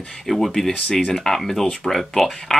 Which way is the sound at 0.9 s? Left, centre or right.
Left.